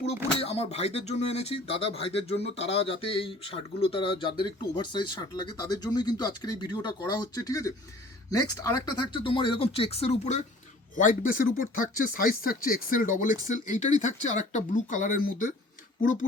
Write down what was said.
পুরোপুরি আমার ভাইদের জন্য এনেছি, দাদা ভাইদের জন্য, তারা যাতে এই শার্টগুলো, তারা যাদের একটু over size shirt লাগে তাদের জন্যই কিন্তু আজকের এই ভিডিওটা করা হচ্ছে, ঠিক আছে। নেক্সট আরেকটা থাকছে তোমার এরকম চেক্সের উপরে, হোয়াইট বেসের উপর থাকছে, সাইজ থাকছে XL, XXL। এইটারই থাকছে আরেকটা ব্লু কালারের মধ্যে পুরোপুরি।